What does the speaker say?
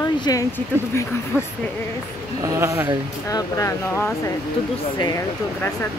Oi, gente, tudo bem com vocês? Ai. Pra nós é tudo certo, graças a